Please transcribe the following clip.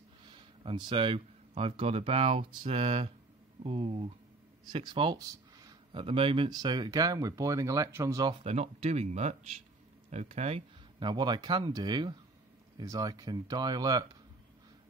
And so I've got about 6 volts at the moment. So again, we're boiling electrons off. They're not doing much. Okay. Now what I can do is I can dial up.